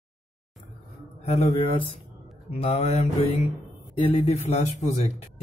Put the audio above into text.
Hello viewers, now I am doing LED flash project.